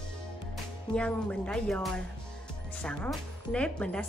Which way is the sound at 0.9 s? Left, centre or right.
Centre.